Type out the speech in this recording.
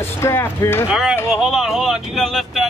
Strap here. All right, well, hold on, hold on. You got to lift that.